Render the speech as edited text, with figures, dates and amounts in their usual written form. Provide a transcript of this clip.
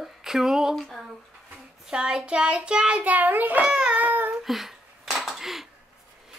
Cool. Oh. Try, try, try down the hill.